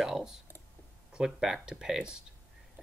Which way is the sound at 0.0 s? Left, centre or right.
Centre.